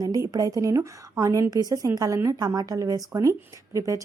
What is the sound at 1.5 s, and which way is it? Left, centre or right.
Speech, right.